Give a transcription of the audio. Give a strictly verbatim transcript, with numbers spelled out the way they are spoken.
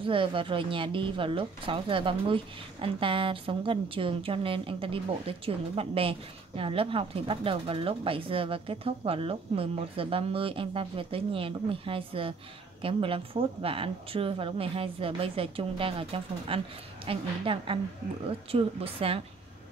Giờ và rời nhà đi vào lúc sáu giờ ba mươi. Anh ta sống gần trường cho nên anh ta đi bộ tới trường với bạn bè. À, lớp học thì bắt đầu vào lúc bảy giờ và kết thúc vào lúc mười một giờ ba mươi. Anh ta về tới nhà lúc mười hai giờ kém mười lăm phút và ăn trưa vào lúc mười hai giờ. Bây giờ Trung đang ở trong phòng ăn. Anh ấy đang ăn bữa trưa, bữa sáng.